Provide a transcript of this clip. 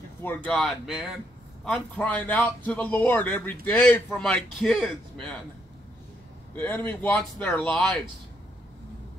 Before God, man. I'm crying out to the Lord every day for my kids, man. The enemy wants their lives.